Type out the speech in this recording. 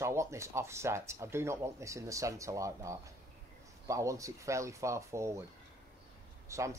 So I want this offset. I do not want this in the centre like that, but I want it fairly far forward. So I'm